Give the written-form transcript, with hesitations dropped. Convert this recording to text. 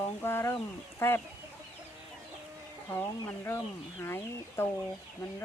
ท้องก็เริ่มแฟบ ท้องมันเริ่มหายโตมัน